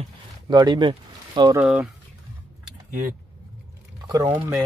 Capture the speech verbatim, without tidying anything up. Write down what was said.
गाड़ी में। और ये क्रोम में।